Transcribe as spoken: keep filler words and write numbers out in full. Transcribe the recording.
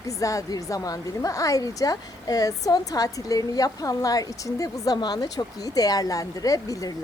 Güzel bir zaman dilimi. Ayrıca e, son tatillerini yapanlar için de bu zamanı çok iyi değerlendirebilirler.